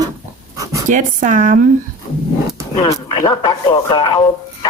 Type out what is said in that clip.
73 คันเราตัดออกก็เอาต